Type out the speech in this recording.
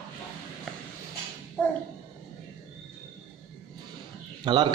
நல்லா.